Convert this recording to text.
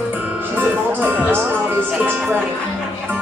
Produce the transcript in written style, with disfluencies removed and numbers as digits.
She's a multi-personality schizophrenic.